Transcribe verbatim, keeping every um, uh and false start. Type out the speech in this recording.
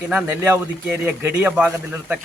ನೆಲ್ಯಾಹುದಿಕೇರಿಯ ಗಡಿಯ ಭಾಗದಲ್ಲಿರ್ತಕ್ಕ.